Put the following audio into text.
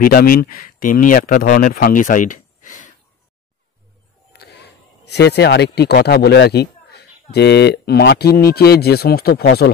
Vitamin, তেমনি একটা ধরনের ফাঙ্গিসাইড। শেষে আরেকটি কথা বলে রাখি যে মাটির নিচে যে সমস্ত ফসল